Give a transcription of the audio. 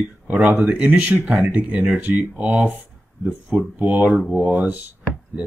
Or rather the initial kinetic energy of the football was,